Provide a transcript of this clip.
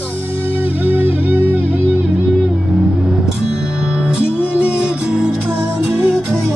Gini gud kani.